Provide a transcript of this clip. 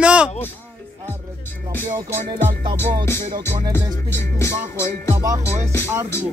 No. Rapeo con el altavoz, pero con el espíritu bajo. El trabajo es arduo.